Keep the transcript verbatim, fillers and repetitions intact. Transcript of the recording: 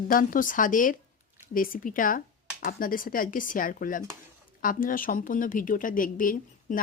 দুর্দান্ত স্বাদের রেসিপিটা আপনাদের সাথে আজকে শেয়ার করলাম। আপনারা সম্পূর্ণ ভিডিওটা দেখবেন। না।